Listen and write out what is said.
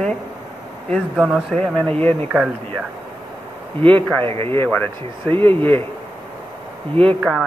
इस दोनों से मैंने ये निकाल दिया, ये का आएगा, ये वाला चीज़ सही है, ये का।